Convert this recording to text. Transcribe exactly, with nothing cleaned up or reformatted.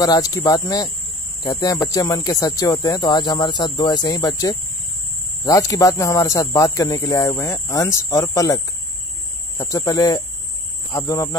आज की बात में कहते हैं बच्चे मन के सच्चे होते हैं, तो आज हमारे साथ दो ऐसे ही बच्चे राज की बात में हमारे साथ बात करने के लिए आए हुए हैं, अंश और पलक। सबसे पहले आप दोनों अपना।